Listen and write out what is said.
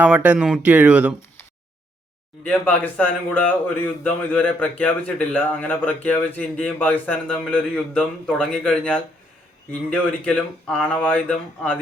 ആവട്ടെ 170ഉം. ഇന്ത്യയും പാകിസ്ഥാനും കൂടെ ഒരു യുദ്ധം ഇതുവരെ പ്രഖ്യാപിച്ചിട്ടില്ല. അങ്ങനെ പ്രഖ്യാപിച്ച് ഇന്ത്യയും പാകിസ്ഥാനും തമ്മിലൊരു യുദ്ധം തുടങ്ങിക്കഴിഞ്ഞാൽ ഇന്ത്യ ഒരിക്കലും ആണവായുധം.